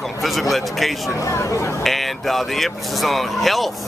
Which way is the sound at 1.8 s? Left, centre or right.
Centre.